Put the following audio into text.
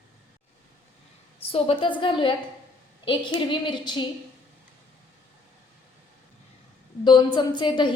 सोबतच घालूयात एक हिरवी मिरची, 2 चमचे दही.